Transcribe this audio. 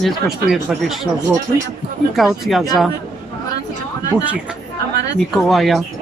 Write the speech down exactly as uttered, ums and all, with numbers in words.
Kosztuje dwadzieścia złotych i kaucja za bucik Mikołaja.